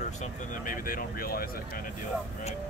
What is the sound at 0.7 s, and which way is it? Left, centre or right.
Speech, left.